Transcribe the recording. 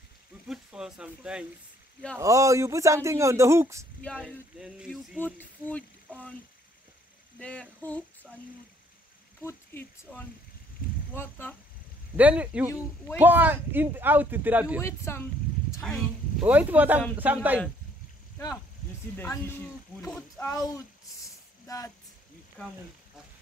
We put for some times. Yeah. Oh, you put something on the hooks. Yeah, Then you put food on the hooks and you put it on water. Then you pour in out the tilapia. You wait some time. Wait for some time. Yeah. You see the fish and you is pulling. Put out that. You come with a